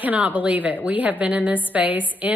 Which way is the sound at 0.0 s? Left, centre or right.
Right.